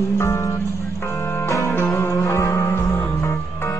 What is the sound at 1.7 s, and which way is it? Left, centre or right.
Music, left.